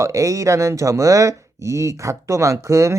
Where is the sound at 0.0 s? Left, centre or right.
Right.